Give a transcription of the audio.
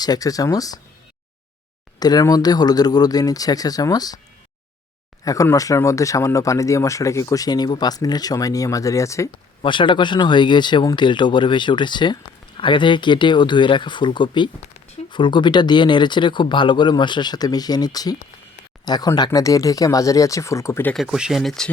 1 চা চামচ। তেলের মধ্যে হলুদের গুঁড়ো দিয়ে নিচ্ছি 1 চা চামচ। এখন মশলার মধ্যে সামান্য পানি দিয়ে মশলাটাকে কষিয়ে নিব 5 মিনিট সময় নিয়ে মাঝারি আছে। মশলাটা কষানো হয়ে গিয়েছে এবং তেলটা উপরে ভেসে উঠেছে। আগে থেকে কেটে ও ধুয়ে রাখা ফুলকপিটা দিয়ে নেড়েচেড়ে খুব ভালো করে মশলার সাথে মিশিয়ে নিচ্ছি। এখন ঢাকনা দিয়ে ঢেকে মাঝারি আছে ফুলকপিটাকে কষিয়ে নিচ্ছি।